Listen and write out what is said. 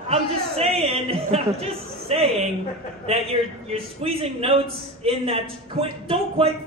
I'm just saying that you're squeezing notes in that don't quite.